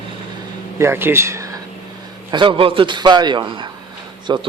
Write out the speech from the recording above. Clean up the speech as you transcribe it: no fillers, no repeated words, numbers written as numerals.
Jakieś roboty trwają. Co tu?